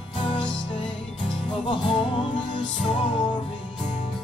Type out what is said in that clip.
First day of a whole new story.